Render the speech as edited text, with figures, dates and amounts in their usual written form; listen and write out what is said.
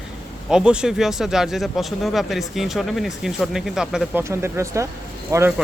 অবশ্যই ভিউয়ার্সরা যার যেটা পছন্দ হবে আপনার স্ক্রিনশট নেবেন, স্ক্রিনশট নিয়ে কিন্তু আপনাদের পছন্দের ড্রেসটা অর্ডার করে।